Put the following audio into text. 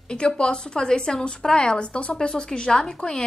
E que eu posso fazer esse anúncio pra elas. Então são pessoas que já me conhecem.